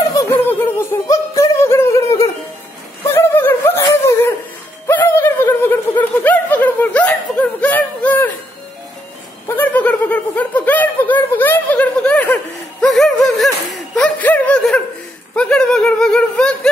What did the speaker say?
पकड़ पकड़ पकड़ पकड़ पकड़ पकड़ पकड़ पकड़ पकड़ पकड़ पकड़ पकड़ पकड़ पकड़ पकड़ पकड़ पकड़ पकड़ पकड़ पकड़ पकड़ पकड़ पकड़ पकड़ पकड़ पकड़ पकड़ पकड़ पकड़ पकड़ पकड़।